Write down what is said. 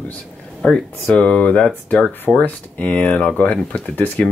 Alright, so that's Dark Forest, and I'll go ahead and put the disc